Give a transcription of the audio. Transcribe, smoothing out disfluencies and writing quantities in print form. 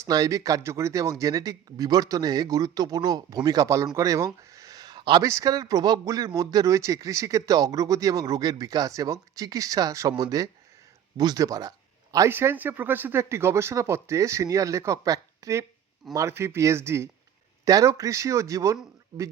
স্নায়বিক কার্যকারিতা এবং জেনেটিক বিবর্তনে গুরুত্বপূর্ণ ভূমিকা পালন করে এবং আবিষ্কারের প্রভাবগুলির মধ্যে রয়েছে কৃষিক্ষেত্রে অগ্রগতি এবং রোগের বিকাশ এবং চিকিৎসা সম্বন্ধে বুঝতে পারা। আইসায়েন্সে প্রকাশিত একটি গবেষণাপত্রে সিনিয়র লেখক প্যাট্রিক মার্ফি পিএইচডি 13 কৃষি ও জীবন।